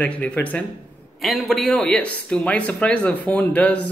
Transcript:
Actually fits in. And what do you know, yes, to my surprise, the phone does